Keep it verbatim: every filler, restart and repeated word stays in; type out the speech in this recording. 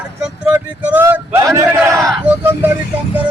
कंत्राटीकरण बंद करा. रोजंदारी कामगार.